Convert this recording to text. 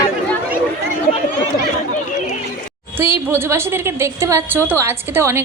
তো এই ব্রজবাসীদেরকে দেখতে পাচ্ছ, তো আজকে তো অনেক।